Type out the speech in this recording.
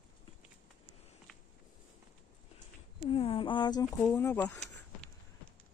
Anam, ağacın kovuğuna bak.